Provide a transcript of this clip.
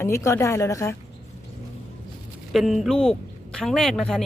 อันนี้ก็ได้แล้วนะคะ เป็นลูกครั้งแรกนะคะ